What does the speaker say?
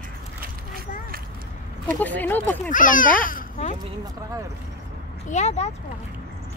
Ubos, inubos mo yung palangga? Bigyan mo yung cracker. Yeah, that's one.